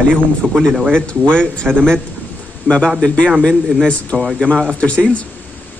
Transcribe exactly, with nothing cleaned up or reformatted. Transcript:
عليهم في كل الأوقات، وخدمات ما بعد البيع من الناس بتوع الجماعة after sales.